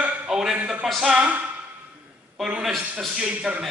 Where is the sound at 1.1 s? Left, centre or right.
Right.